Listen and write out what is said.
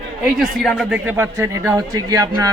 এই যে সিরামটা দেখতে পাচ্ছেন, এটা হচ্ছে কি আপনার।